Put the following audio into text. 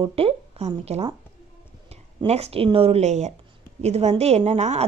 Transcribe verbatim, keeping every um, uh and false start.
போட்டு காமிக்கலாம். நெக்ஸ்ட் இன்னொரு லேயர். இது வந்து என்னென்னா.